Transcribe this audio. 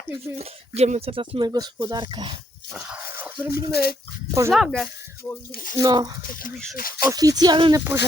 Idziemy teraz na gospodarkę. Zrobimy flagę. No, oficjalne.